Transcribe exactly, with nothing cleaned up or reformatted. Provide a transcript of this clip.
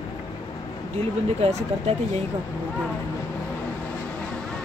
दिल बंदे का ऐसे करता है कि यहीं का हो के रह।